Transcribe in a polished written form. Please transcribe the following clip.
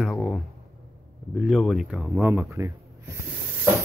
하고 늘려보니까 어마어마 크네요.